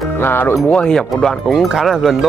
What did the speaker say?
Là đội mũ bảo hiểm một đoạn cũng khá là gần thôi.